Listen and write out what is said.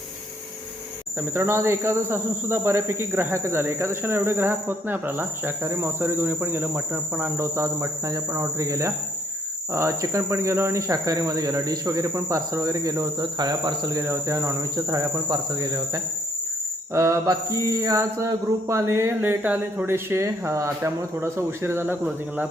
तर मित्रांनो, आज एकादश असून सुद्धा बऱ्यापैकी ग्राहक झाले. एकादशीला एवढे ग्राहक होत नाही आपल्याला. शाकाहारी मांसाहारी दोन्ही पण गेलं. मटण पण आणलं होतं आज, मटणाच्या पण ऑर्डर गेल्या, चिकन पण गेलं आणि शाकाहारीमध्ये गेलं. डिश वगैरे पण पार्सल वगैरे गेलं होतं, थाळ्या पार्सल गेल्या होत्या, नॉनव्हेजच्या थाळ्या पण पार्सल गेल्या होत्या. बाकी आज ग्रुप आले, लेट आले थोडेसे, त्यामुळे थोडासा उशीर झाला क्लोजिंगला.